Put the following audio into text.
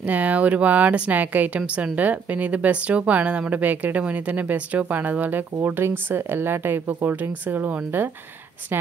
ഒരുപാട് snack items ഉണ്ട്. പിന്നെ ഇത് ബസ് സ്റ്റോപ്പാണ്, നമ്മുടെ ബേക്കറിയുടെ മുന്നിൽ തന്നെ ബസ് സ്റ്റോപ്പാണ്. അതുപോലെ കൂൾ ഡ്രിങ്ക്സ്, എല്ലാ ടൈപ്പ് കൂൾ ഡ്രിങ്ക്സുകളും ഉണ്ട്.